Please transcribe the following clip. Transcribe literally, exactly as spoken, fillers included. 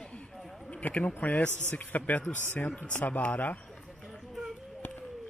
Pra quem não conhece, isso aqui fica perto do centro de Sabará.